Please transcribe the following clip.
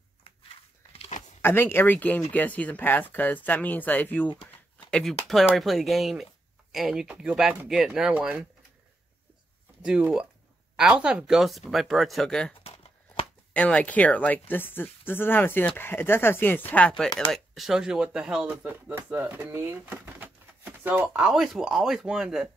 I think every game you get a season pass, because that means that if you already play the game and you can go back and get another one. I also have Ghost, but my bird took it. And like here, like this doesn't have a season. It does have season pass, but it like shows you what the hell does it mean. So I always wanted to.